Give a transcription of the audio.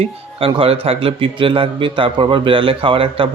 কারণ ঘরে থাকলে পিঁপড়ে লাগবে, তারপর আবার বিড়ালে খাওয়ার একটা।